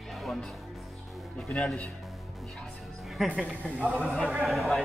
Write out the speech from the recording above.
Und ich bin ehrlich, ich hasse es. Dieses Hin- und Her.